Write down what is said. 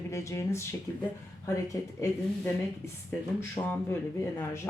Bileceğiniz şekilde hareket edin demek istedim. Şu an böyle bir enerji.